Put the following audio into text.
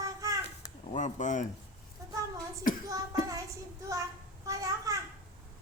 ค่ะ ว่าไป ปลาหมอ10 ตัวปลาไหล10 ตัว พอแล้วค่ะ